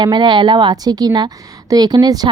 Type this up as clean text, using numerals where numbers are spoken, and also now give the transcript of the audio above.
Camera allow আছে কি না। তো এখানে।